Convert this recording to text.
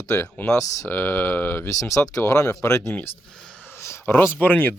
У нас 800 кг передній міст. Розборні.